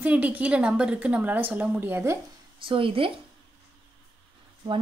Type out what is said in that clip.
Infinity கீழே number இருக்குன்னு நம்மளால் சொல்ல முடியாது. ஸோ இது 1.